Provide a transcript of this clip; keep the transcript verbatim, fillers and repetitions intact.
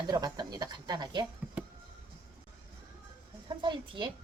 만들어 봤답니다. 간단하게. 한 삼, 사 일 뒤에.